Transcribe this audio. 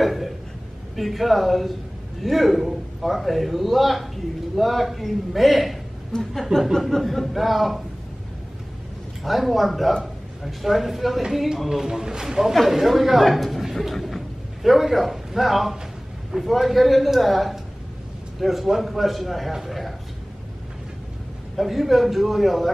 With it, because you are a lucky, lucky man. Now, I'm warmed up. I'm starting to feel the heat. I'm a little warmed up. Okay, here we go. Here we go. Now, before I get into that, there's one question I have to ask. Have you been duly elected?